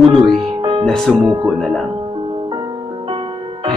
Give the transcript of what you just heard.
Tuloy na sumuko na lang.